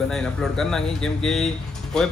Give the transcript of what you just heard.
બનાવીને અપલોડ કરી નાખી, કેમ કે કોઈ.